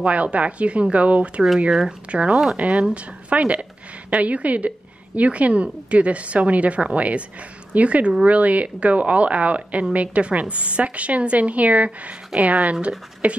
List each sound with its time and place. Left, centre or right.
0.0 s a woman's voice: right